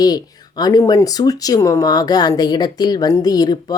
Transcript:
அனுமன் சூட்சுமமாக அந்த இடத்தில் வந்து இருப்பார்.